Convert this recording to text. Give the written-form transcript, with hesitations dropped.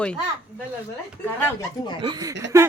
राहू द्या तुम्ही आधी.